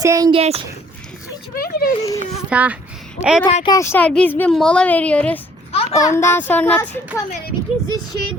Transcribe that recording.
Sen geç. İçmeye gidelim ya. Tamam. Evet arkadaşlar, biz bir mola veriyoruz. Ondan sonra Kalsın kamera bir kez şey.